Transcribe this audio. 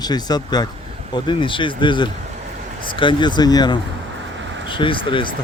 65, 1,6 дизель з кондиціонером. 6300.